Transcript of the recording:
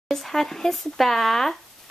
Just had his bath.